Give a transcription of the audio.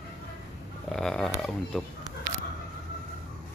Untuk.